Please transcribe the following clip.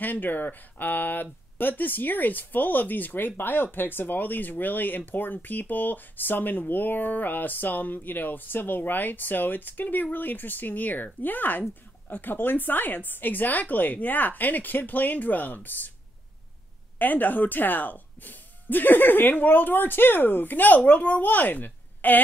Tender. But this year is full of these great biopics of all these really important people, some in war, some, you know, civil rights. So it's going to be a really interesting year. Yeah, and a couple in science. Exactly. Yeah. And a kid playing drums. And a hotel. In World War II. No, World War I.